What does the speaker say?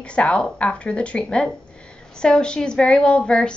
Out after the treatment. So she's very well versed.